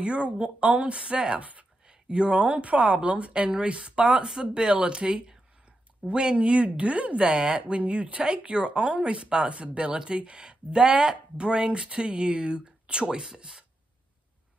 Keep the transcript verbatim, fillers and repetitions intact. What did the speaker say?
Your own self, your own problems and responsibility. When you do that, when you take your own responsibility, that brings to you choices.